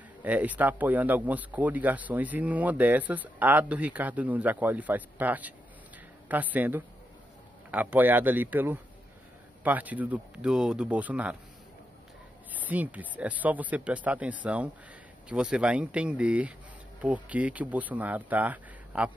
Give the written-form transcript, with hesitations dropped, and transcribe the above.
Está apoiando algumas coligações e numa dessas, a do Ricardo Nunes, a qual ele faz parte, está sendo apoiada ali pelo partido do Bolsonaro. Simples, é só você prestar atenção que você vai entender por que que o Bolsonaro está